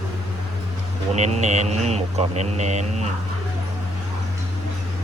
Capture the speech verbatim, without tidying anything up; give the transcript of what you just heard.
หมูเน้นๆหมูกรอบเน้นๆ